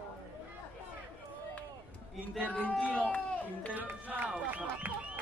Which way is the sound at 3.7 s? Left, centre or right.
Right.